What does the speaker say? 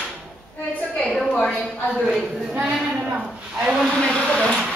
No, it's okay, don't worry. I'll do it. No. I want to make a photo.